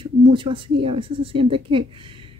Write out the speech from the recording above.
Mucho así, a veces se siente que